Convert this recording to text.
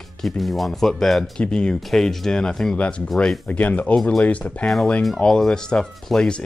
keeping you on the footbed, keeping you caged in. I think that's great. Again, the overlays, the paneling, all of this stuff plays